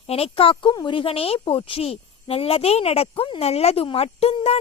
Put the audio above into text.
என்னை காக்கும் முருகனே போற்றி. நல்லதே நடக்கும், நல்லது மட்டும்தான்.